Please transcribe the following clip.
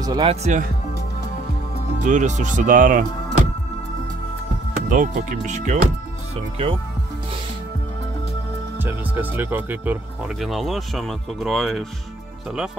Izoliacija. Durys užsidaro daug kokybiškiau, sunkiau. Čia viskas liko kaip ir originalu, šiuo metu groja iš telefono.